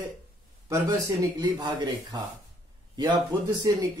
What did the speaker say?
पर्वत से निकली भाग रेखा या बुध से निकली।